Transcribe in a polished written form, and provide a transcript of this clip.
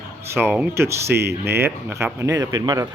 2.4 เมตรนะครับ อันนี้จะเป็นมาตรฐาน